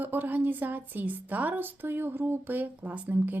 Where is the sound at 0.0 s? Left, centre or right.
Right.